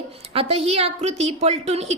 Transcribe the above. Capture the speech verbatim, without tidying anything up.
आता ही आकृती पलटून.